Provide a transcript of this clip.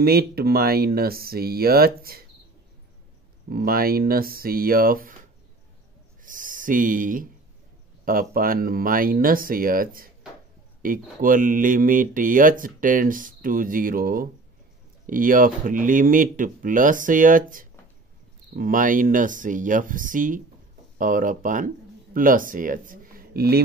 Limit minus h minus f c upon minus h equal limit h tends to 0 f limit plus h minus f c और अपान plus H.